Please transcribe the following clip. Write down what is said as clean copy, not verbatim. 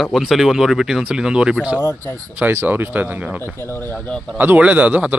ಒಂದ್ಸಲಿ ಒಂದುವರೆ ಬಿಟ್ಟು, ಇನ್ನೊಂದ್ಸಲಿ ಇನ್ನೊಂದುವರೆ ಬಿಟ್ಟು? ಅವ್ರವ್ರ ಚಾಯ್ಸ್. ಚಾಯ್ಸ್, ಅವ್ರ ಇಷ್ಟ ಇದ್ದಂಗೆ. ಓಕೆ. ಕೆಲವರು ಯಾವುದೋ ಅದು ಒಳ್ಳೇದ ಅದು ಆ ಥರ.